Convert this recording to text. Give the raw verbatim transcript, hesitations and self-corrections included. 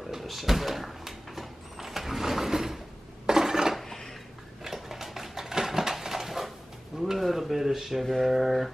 Bit of sugar. A little bit of sugar.